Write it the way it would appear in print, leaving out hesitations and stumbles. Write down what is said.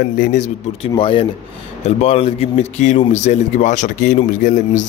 له نسبة بروتين معينة. البقرة اللي تجيب 100 كيلو مش زي اللي تجيب 10 كيلو، مش.